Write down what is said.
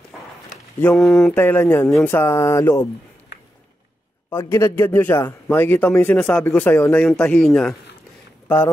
Yung tela niyan, yung sa loob. Pag kinadgad nyo siya, makikita mo yung sinasabi ko sa'yo na yung tahi niya, parang